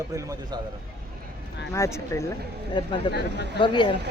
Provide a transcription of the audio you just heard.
एप्रिलमध्ये साधारण. मार्च एप्रिलला नर्मदा बघूया.